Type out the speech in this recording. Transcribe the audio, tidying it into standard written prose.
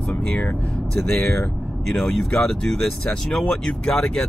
From here to there. You know, you've got to do this test. You know what? You've got to get